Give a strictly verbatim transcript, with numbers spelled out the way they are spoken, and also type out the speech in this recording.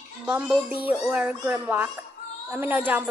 Bumblebee or Grimlock? Let me know down below.